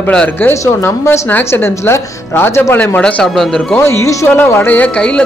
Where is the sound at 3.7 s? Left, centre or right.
Left.